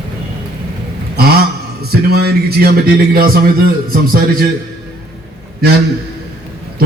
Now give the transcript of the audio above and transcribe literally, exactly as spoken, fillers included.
ആ സിനിമ എനിക്ക് ചെയ്യാൻ പറ്റിയില്ലെങ്കിൽ ആ സമയത്ത് സംസാരിച്ച് ഞാൻ.